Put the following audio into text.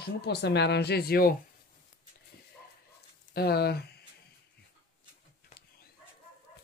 Și nu pot să-mi aranjez eu.